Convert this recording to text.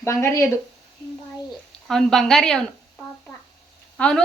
ಬಂಗಾರಿ ಅದು. ಅವನು ಬಂಗಾರಿ ಅವನು. ಅವನು.